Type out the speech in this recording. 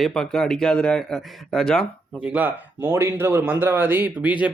பக்கம் அடிக்காது ராஜா. ஓகேங்களா? மோடின்ற ஒரு மந்திரவாதி இப்போ பிஜேபி.